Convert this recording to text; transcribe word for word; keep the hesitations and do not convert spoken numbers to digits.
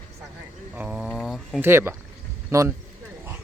สั่งให้ อ๋อกรุงเทพเหรอ่ะนนท์